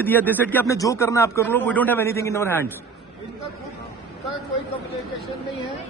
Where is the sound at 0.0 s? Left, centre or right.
Centre.